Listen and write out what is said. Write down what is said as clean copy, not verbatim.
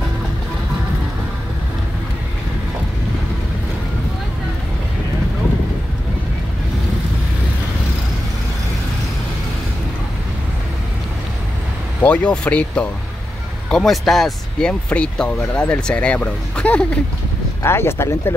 Pollo frito. ¿Cómo estás? Bien frito, ¿verdad? El cerebro. Ay, hasta lente le